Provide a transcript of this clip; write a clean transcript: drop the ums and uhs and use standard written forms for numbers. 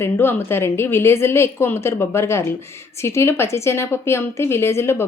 రెండు అమ్ముతారండి. విలేజ్ల్లో ఎక్కువ అమ్ముతారు బొబ్బరి గారెలు. సిటీలో పచ్చి శనగపప్పు అమ్మితే విలేజ్లో.